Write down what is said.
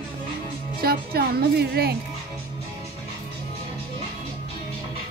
Capcanlı bir renk.